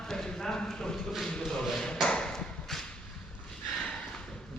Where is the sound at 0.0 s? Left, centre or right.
Centre.